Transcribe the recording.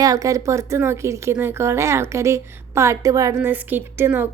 ആൾക്കാർ പുറത്ത് നോക്കിയിരിക്കുന്നു, കുറേ ആൾക്കാർ പാട്ട് പാടുന്ന സ്കിറ്റ്.